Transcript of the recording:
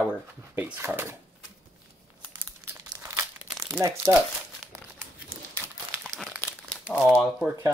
Base card. Next up. Oh, the poor